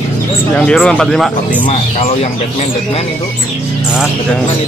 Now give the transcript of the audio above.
Yang biru 45. 45. Kalau yang Batman itu, Batman.